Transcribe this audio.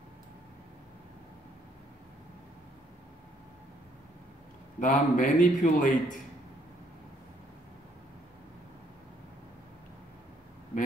다음 manipulate.